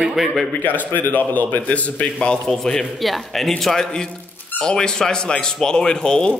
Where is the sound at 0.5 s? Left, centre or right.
Left.